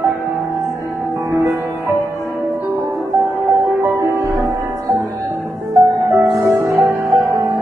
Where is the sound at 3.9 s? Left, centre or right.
Right.